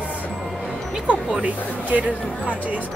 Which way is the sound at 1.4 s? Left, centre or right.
Right.